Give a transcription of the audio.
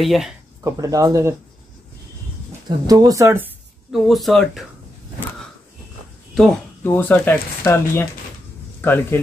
है कपड़े डाल देते। तो दो शर्ट एक्स्ट्रा लिए कल के।